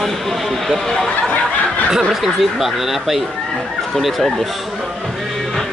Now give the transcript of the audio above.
Super. Press kang feet ba? Nga napay chocolate sa ubos.